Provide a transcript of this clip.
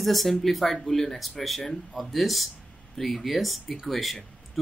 This is the simplified Boolean expression of this previous equation.